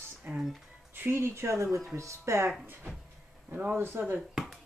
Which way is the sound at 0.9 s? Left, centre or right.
Right.